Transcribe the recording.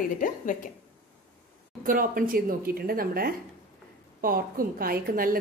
ചെയ്തിട്ട് വെക്കാം. Cooker open ചെയ്ത് നോക്കിയിട്ടുണ്ട്. നമ്മുടെ പോർക്കും കായൊക്കെ നല്ല